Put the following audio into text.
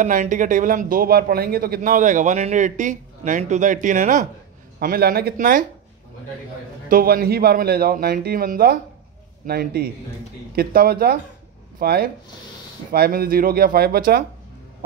90 का टेबल हम दो बार पढ़ेंगे तो कितना हो जाएगा? 180, 9 2 18 है ना। हमें लाना कितना है? तो वन ही बार में ले जाओ, 90 1 ज़ा 90, कितना बचा? 5, 5 में से 0 गया, 5 बचा।